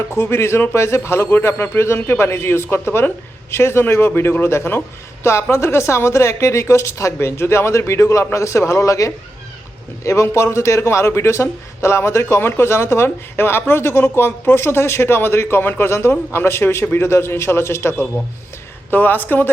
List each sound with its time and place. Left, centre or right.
0.1 s a man's voice: left
18.9 s speech: left